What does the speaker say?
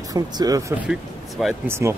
Verfügt, zweitens noch